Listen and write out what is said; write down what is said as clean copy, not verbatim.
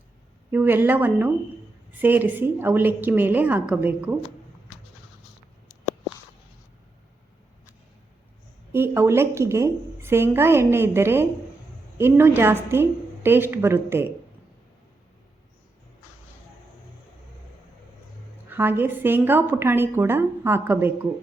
ಇವೆಲ್ಲವನ್ನು ಸೇರಿಸಿ ಅವಲಕ್ಕಿ ಮೇಲೆ ಹಾಕಬೇಕು. ಈ ಅವಲಕ್ಕಿಗೆ ಶೇಂಗಾ ಎಣ್ಣೆ ಇದ್ದರೆ ಇನ್ನೂ ಜಾಸ್ತಿ ಟೇಸ್ಟ್ ಬರುತ್ತೆ. ಹಾಗೆ ಶೇಂಗಾ ಪುಟಾಣಿ ಕೂಡ ಹಾಕಬೇಕು.